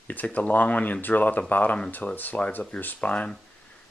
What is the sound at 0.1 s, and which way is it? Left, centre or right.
Speech, left.